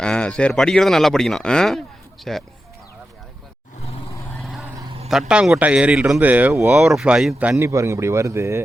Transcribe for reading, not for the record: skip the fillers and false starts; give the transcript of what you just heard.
சரி, படிக்கிறது நல்லா படிக்கணும். சரி. தட்டாங்குட்டா ஏரியிலிருந்து ஓவர்ஃப்ளோ ஆகி தண்ணி பாருங்க இப்படி வருது.